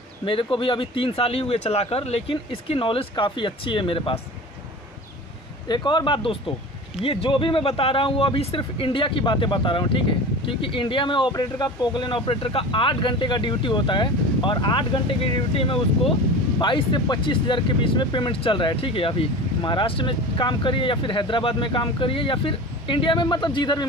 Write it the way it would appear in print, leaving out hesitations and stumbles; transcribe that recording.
मेरे को भी अभी 3 साल ही हुए चलाकर, लेकिन इसकी नॉलेज काफ़ी अच्छी है मेरे पास। एक और बात दोस्तों, ये जो भी मैं बता रहा हूँ वो अभी सिर्फ इंडिया की बातें बता रहा हूँ, ठीक है, क्योंकि इंडिया में ऑपरेटर का, पोकलेन ऑपरेटर का 8 घंटे का ड्यूटी होता है और 8 घंटे की ड्यूटी में उसको 22 से 25 हज़ार के बीच में पेमेंट चल रहा है, ठीक है। अभी महाराष्ट्र में काम करिए या फिर हैदराबाद में काम करिए या फिर इंडिया में, मतलब जिधर भी।